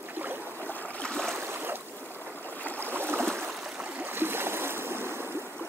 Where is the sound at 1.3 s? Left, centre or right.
Right.